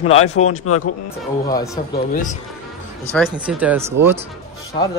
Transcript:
Mein iPhone, ich muss mal gucken. Oha, ich hab, glaube ich. Ich weiß nicht, seht ihr, ist rot. Schade.